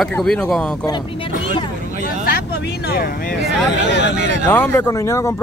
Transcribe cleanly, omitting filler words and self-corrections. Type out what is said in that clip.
Que vino con El primer día. Con sapo vino. Mira, mira, mira, mira. No, hombre, cuando vinieron a comprar.